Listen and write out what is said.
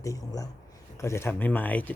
ติของเรา ก็จะทำให้ไม้